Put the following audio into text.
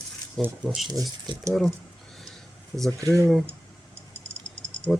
От наш лист паперу. Закрили. От.